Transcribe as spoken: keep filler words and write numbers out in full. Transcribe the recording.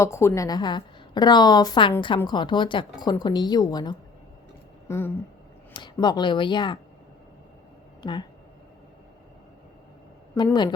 คุณอะนะคะ รอฟังคำขอโทษจากคนคนนี้อยู่อะเนาะ อืม บอกเลยว่ายาก นะ มันเหมือน